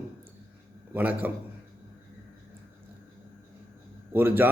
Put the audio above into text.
வணக்கம். ஒரு.